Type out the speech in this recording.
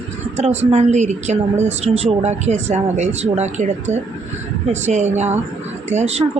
എത്ര ദിവസം വേണമെങ്കിലും ഇരിക്കും. നമ്മൾ ജസ്റ്റ് ഒന്ന് ചൂടാക്കി വെച്ചാൽ മതി. ചൂടാക്കിയെടുത്ത് വെച്ച് കഴിഞ്ഞാൽ അത്യാവശ്യം.